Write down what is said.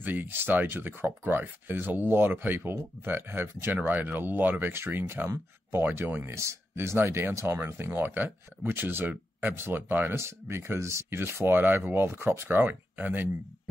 the stage of the crop growth. There's a lot of people that have generated a lot of extra income by doing this. There's no downtime or anything like that, which is an absolute bonus because you just fly it over while the crop's growing and then